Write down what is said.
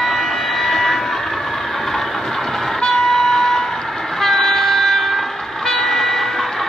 (no speech)